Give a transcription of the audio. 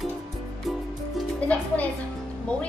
The next one is moldy.